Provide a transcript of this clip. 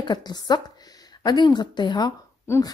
كتلصق. غادي نغطيها.